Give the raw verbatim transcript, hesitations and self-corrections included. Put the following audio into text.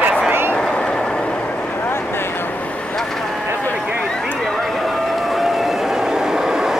That speed? God damn. That's when the game speed at right here.